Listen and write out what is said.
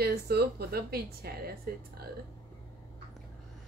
觉得舒服，都闭起来了，要睡着了。